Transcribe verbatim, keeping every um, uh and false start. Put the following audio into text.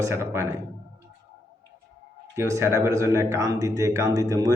Set up পায় নাই। কেউ সেট আপের জন্য কান দিতে কান দিতে।